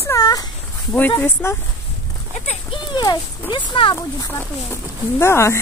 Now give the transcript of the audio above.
Будет весна? Это и есть. Весна будет потом. Да.